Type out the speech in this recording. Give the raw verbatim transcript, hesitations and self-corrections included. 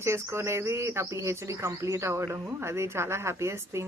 చేసుకునేది నా PhD complete అవ్వడము. అది చాలా హ్యాపీయెస్ట్ థింగ్.